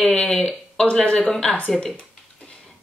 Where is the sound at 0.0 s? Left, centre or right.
Left.